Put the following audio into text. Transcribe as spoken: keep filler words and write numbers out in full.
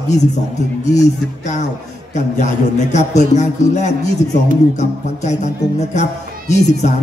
ยี่สิบสองถึงยี่สิบเก้า กันยายนนะครับเปิดงานคืนแรก ยี่สิบสอง อยู่กับขวัญใจตาลกงนะครับ ยี่สิบสาม